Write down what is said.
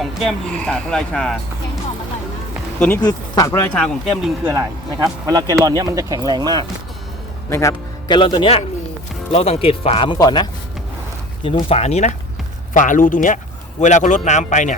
ของแก้มลิงศาสตร์พระราชา แกงหอมอร่อยมาก ตัวนี้คือศาสตร์พระราชาของแก้มลิงคืออะไรนะครับเวลาแกลลอนเนี้ยมันจะแข็งแรงมาก นะครับ แกลลอนตัวเนี้ย เราสังเกตฝามันก่อนนะ อย่าดูฝานี้นะ ฝารูตรงเนี้ย เวลาเขารดน้ำไปเนี่ย